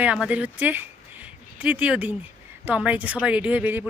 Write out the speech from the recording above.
আমাদের হচ্ছে তৃতীয় দিন, তো আমরা এই যে সবাই রেডি হয়ে বেরিয়ে।